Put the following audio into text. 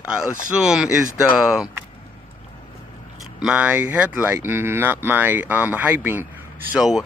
I assume is my headlight, not my high beam. So.